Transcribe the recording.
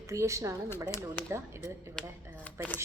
ക്രിയേഷനാണ് നമ്മുടെ ലോലിത. ഇത് ഇവിടെ.